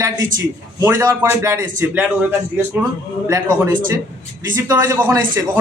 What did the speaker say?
Blood দিচ্ছি, মরে যাওয়ার পরে ব্লাড এসছে। ব্লাড ওদের কাছে জিজ্ঞেস করুন ব্লাড কখন এসছে, রিসিভ তো হয়েছে কখন এসছে, কখন।